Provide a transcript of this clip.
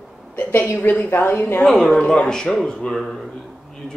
That you really value now? Well, there were a lot of shows where you